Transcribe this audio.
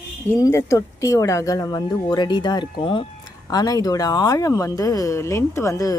இந்த தொட்டியோட அகலம் வந்து 1 அடி தான் இருக்கும். ஆனால் இதோட ஆழம் வந்து லென்த் வந்து